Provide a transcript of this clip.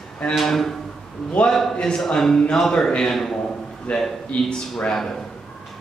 And what is another animal that eats rabbit?